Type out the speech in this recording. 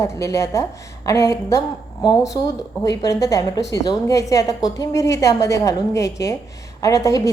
घातलेले आता आणि एकदम मऊसूद होईपर्यंत टॅमॅटो शिजवून घ्यायचे. आता कोथिंबीरही त्यामध्ये घालून घ्यायची आहे आणि आता हे.